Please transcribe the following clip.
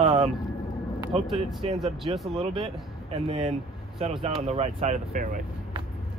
Hope that it stands up just a little bit and then settles down on the right side of the fairway.